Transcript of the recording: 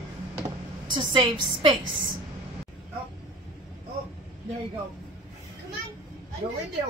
To save space. Oh, there you go. Come on. Go in there.